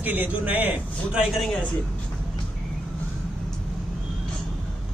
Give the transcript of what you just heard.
के लिए जो नए हैं वो ट्राई करेंगे ऐसे।